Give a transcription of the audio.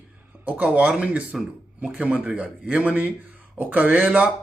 ఒక వార్నింగ్ ఇస్తుండు ముఖ్యమంత్రి గారు. ఏమని? ఒకవేళ